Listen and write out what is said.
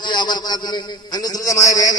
അവർക്കതിന് അനുസൃതമായ രേഖ.